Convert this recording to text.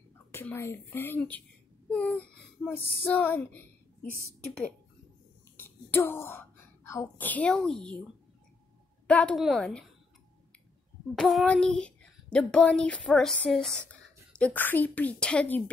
I'll get my revenge. My son, you stupid doll. I'll kill you. Battle 1. Bonnie the bunny versus the creepy teddy bear.